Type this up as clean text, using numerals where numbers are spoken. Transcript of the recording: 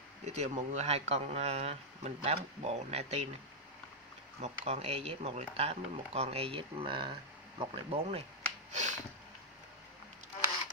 Giới thiệu mọi người hai con, mình bán một bộ Nati này, một con EZ108 với một con EZ104 này.